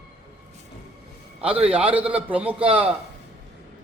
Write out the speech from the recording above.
ಆದರೆ ಯಾರಿದ್ರಲ್ಲಿ ಪ್ರಮುಖ.